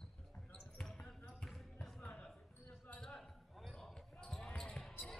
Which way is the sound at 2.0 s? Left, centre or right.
Centre.